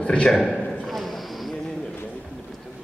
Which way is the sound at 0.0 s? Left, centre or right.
Left.